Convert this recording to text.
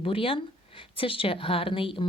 Бур'ян – це ще гарний.